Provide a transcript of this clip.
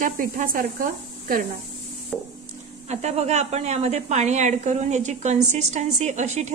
पिठासारखं करणार. आता बघा, आपण यामध्ये पाणी ॲड करून याची कन्सिस्टन्सी अशी.